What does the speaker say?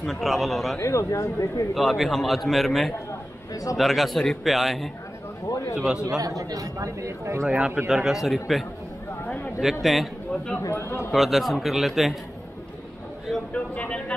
में ट्रैवल हो रहा है। तो अभी हम अजमेर में दरगाह शरीफ पे आए हैं सुबह सुबह। थोड़ा यहाँ पे दरगाह शरीफ पे देखते हैं, थोड़ा दर्शन कर लेते हैं।